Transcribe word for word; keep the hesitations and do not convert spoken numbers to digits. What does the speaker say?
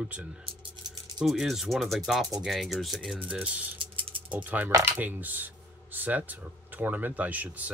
Rutan, who is one of the doppelgangers in this Old Timer Kings set, or tournament, I should say.